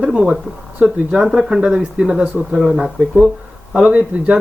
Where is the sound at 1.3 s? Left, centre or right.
Centre.